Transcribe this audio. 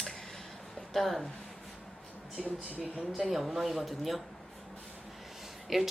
일단 지금 집이 굉장히 엉망이거든요.